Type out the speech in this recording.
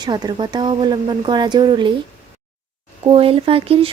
সতর্কতা অবলম্বন করা জরুরি। কোয়েল পাখির।